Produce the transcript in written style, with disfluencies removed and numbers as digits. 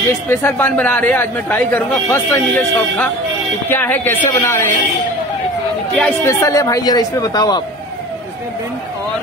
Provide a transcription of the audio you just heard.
ये स्पेशल पान बना रहे हैं, आज मैं ट्राई करूंगा। फर्स्ट टाइम मुझे शॉप का ये क्या है, कैसे बना रहे हैं, क्या स्पेशल है भाई, जरा इसमें बताओ आप। इसमें मिंट और।